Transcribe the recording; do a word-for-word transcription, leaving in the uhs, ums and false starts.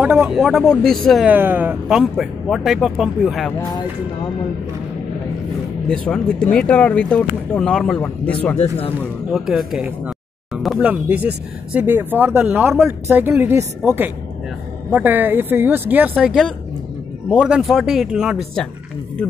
What about what about this uh, pump? What type of pump you have? Yeah, it's a normal pump. Like this one with meter or without? Oh, normal one. This one. Just normal one. Okay, okay. Problem. This is, see, for the normal cycle it is okay. Yeah. But uh, if you use gear cycle, mm-hmm. more than forty it will not withstand. Mm-hmm. It will